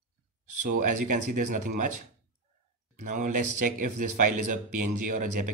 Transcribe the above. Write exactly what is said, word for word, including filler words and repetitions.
So as you can see, there's nothing much. Now let's check if this file is a P N G or a JPEG.